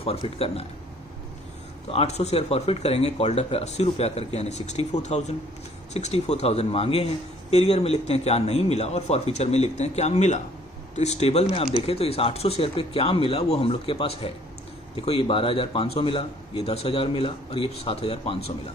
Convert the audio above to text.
Forfeit करना है। तो 800 शेयर फॉरफिट करेंगे, कॉल्ड अप है 80 रुपया करके, यानी 64,000 मांगे हैं। एरियर में लिखते हैं क्या नहीं मिला और फॉरफीचर में लिखते हैं क्या मिला। तो इस टेबल में आप देखें तो इस 800 शेयर पे क्या मिला वो हम लोग के पास है। देखो ये 12,500 मिला, ये 10,000 मिला और ये 7,500 मिला।